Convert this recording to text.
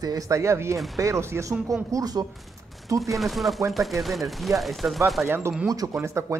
Estaría bien, pero si es un concurso, tú tienes una cuenta que es de energía, estás batallando mucho con esta cuenta.